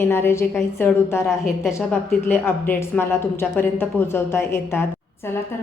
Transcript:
येणारे जे काही चढ उतार आहेत त्याच्या बाबतीतले अपडेट्स मला तुमच्यापर्यंत पोहोचवता येतात. चला तर.